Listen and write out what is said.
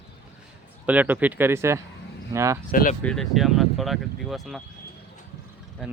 પ્લેટો ફિટ કરી છે. ને આ સ્લેબ ફિટ છે હમણાં થોડાક દિવસમાં.